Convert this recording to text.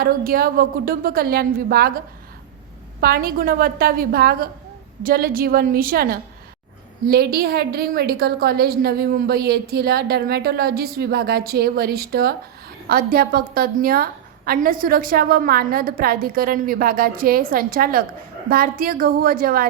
आरोग्य व कुटुंब कल्याण विभाग, पाणी गुणवत्ता विभाग, जलजीवन mission, lady Hardinge medical college, Navi Mumbai येथील डर्मॅटॉलॉजिस्ट विभागाचे वरिष्ठ अध्यापक तज्ज्ञ, अन्न सुरक्षा व मानद प्राधिकरण विभागाचे संचालक, भारतीय गहू व ज्वारी.